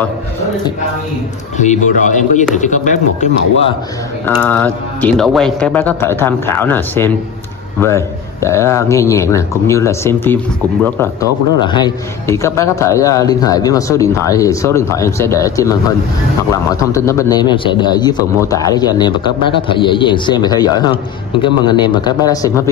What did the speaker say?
Thì vừa rồi em có giới thiệu cho các bác một cái mẫu chuyển đổi quang, các bác có thể tham khảo nè, xem về để nghe nhạc nè, cũng như là xem phim cũng rất là tốt, rất là hay. Thì các bác có thể liên hệ với một số điện thoại, thì số điện thoại em sẽ để trên màn hình, hoặc là mọi thông tin ở bên em sẽ để dưới phần mô tả để cho anh em và các bác có thể dễ dàng xem và theo dõi hơn. Cảm ơn anh em và các bác đã xem hết.